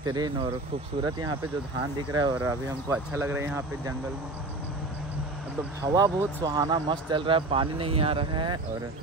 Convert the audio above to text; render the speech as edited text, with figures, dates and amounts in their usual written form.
बेहतरीन और खूबसूरत यहाँ पे जो धान दिख रहा है। और अभी हमको अच्छा लग रहा है यहाँ पे जंगल में, मतलब हवा बहुत सुहाना मस्त चल रहा है, पानी नहीं आ रहा है। और।